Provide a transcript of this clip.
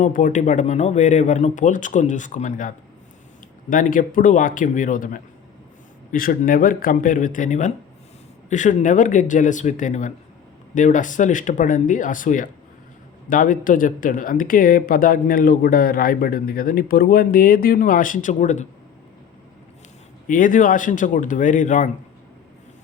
పోటీ పడమనో వేరే ఎవరినో పోల్చుకొని చూసుకోమని కాదు. దానికి ఎప్పుడు వాక్యం విరోధమే. We should never compare with anyone. We should never get jealous with anyone. దేవుడు అస్సలు ఇష్టపడింది అసూయ. దావీదుతో చెప్తాడు. అందుకే పదాజ్ఞల్లో కూడా రాయబడి ఉంది కదా, నీ పొరుగు అంది ఏది నువ్వు ఆశించకూడదు, ఏది ఆశించకూడదు. Very wrong.